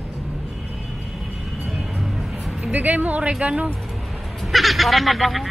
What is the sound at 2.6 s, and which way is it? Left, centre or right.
Speech, right.